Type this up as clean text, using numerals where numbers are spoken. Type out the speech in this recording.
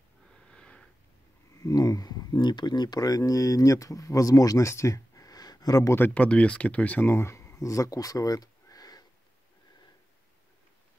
Ну, нет возможности работать подвески, то есть оно закусывает.